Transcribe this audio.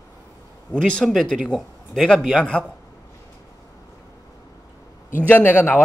우리 선배들이고 내가 미안하고 인자 내가 나와.